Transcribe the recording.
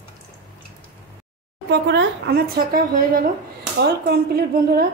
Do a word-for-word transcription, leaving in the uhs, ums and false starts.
পকোড়া আমার ছাঁকা হয়ে গেল, অল কমপ্লিট বন্ধুরা।